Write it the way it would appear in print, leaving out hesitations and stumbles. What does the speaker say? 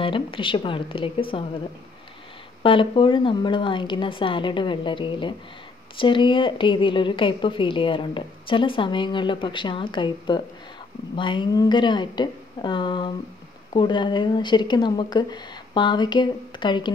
നമസ്കാരം, കൃഷിപാഠത്തിലേക്ക് സ്വാഗതം. പലപ്പോഴും നമ്മൾ വാങ്ങിക്കുന്ന സാലഡ് വെള്ളരിയിൽ ചെറിയ രീതിയിലൊരു കയ്പ്പ് ഫീൽ ചെയ്യാറുണ്ട് ചില സമയങ്ങളിൽ. പക്ഷെ ആ കയ്പ്പ് ഭയങ്കരമായിട്ട് കൂടുതൽ, അതായത് ശരിക്കും നമുക്ക് പാവയ്ക്ക് കഴിക്കുന്ന.